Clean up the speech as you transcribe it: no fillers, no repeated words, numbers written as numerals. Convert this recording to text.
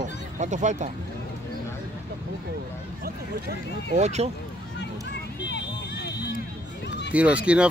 ¿Cuánto falta? 8. Tiro de esquina.